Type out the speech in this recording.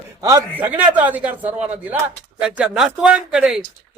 आज जगण्याचा अधिकार सर्वांना दिला. त्यांच्या नातवांकडे.